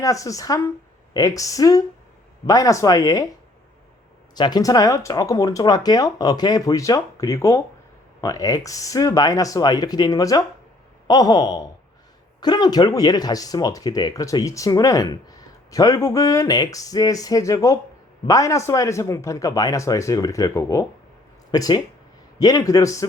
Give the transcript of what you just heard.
3x 마이너스 y에, 자, 괜찮아요? 조금 오른쪽으로 할게요. 오케이, 보이죠? 그리고 x 마이너스 y 이렇게 돼 있는 거죠? 어허. 그러면 결국 얘를 다시 쓰면 어떻게 돼? 그렇죠. 이 친구는 결국은 x의 세제곱 마이너스 y를 세제곱 곱하니까 마이너스 y 세제곱 이렇게 될 거고. 그렇지? 얘는 그대로 쓰고.